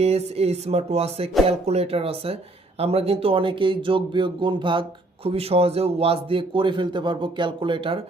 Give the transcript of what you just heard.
এই smart ওয়াচে calculator আছে। আমরা কিন্তু অনেকেই যোগ বিয়োগ গুণ ভাগ খুবই সহজে ওয়াচ দিয়ে করে ফেলতে পারবো ক্যালকুলেটর।